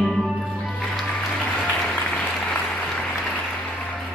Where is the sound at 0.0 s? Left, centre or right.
Centre.